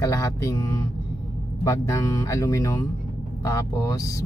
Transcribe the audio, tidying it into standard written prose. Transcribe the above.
Kalahating bag ng aluminum. Tapos